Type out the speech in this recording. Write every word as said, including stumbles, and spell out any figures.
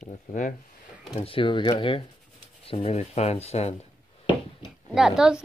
Enough of there. And see what we got here? Some really fine sand. That does.